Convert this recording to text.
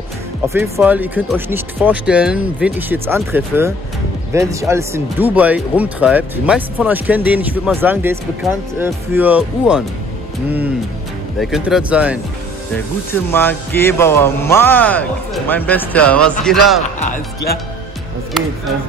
Auf jeden Fall, ihr könnt euch nicht vorstellen, wen ich jetzt antreffe, wer sich alles in Dubai rumtreibt. Die meisten von euch kennen den, ich würde mal sagen, der ist bekannt für Uhren. Wer könnte das sein? Der gute Marc Gebauer. Marc, mein Bester, was geht ab? Alles klar. Was geht? Alles